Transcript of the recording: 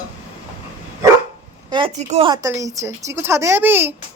হ্যাঁ, চিকু হাততালি দিচ্ছে। চিকু ছাদে যাবি?